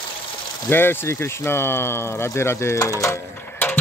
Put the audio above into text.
Jai Shri Krishna, Radhe Radhe.